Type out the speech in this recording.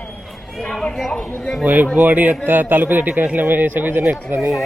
वैभववाडी आता तालुक्याच्या ठिकाणी असल्यामुळे सगळेजण येतात आणि.